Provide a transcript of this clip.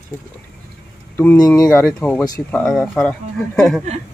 ꯇꯨꯝꯅꯤꯡꯉꯤ ꯒꯥꯔꯤ ꯊꯧꯕꯁꯤ ꯊꯛꯑꯒ ꯈꯔ꯫